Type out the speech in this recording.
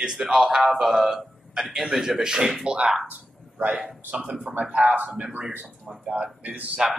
Is that I'll have an image of a shameful act, right? Something from my past, a memory or something like that. Maybe this has happened.